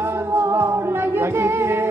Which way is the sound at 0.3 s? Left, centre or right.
Right.